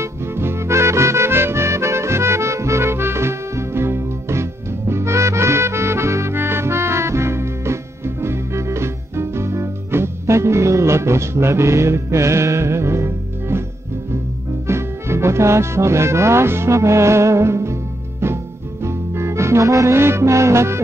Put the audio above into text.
Jött egy illatos levélke, bocsássa meg, lássa meg, nyomorék mellett.